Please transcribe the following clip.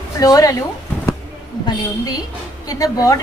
ఫ్లోరలు భలే ఉంది. కింద బార్డర్.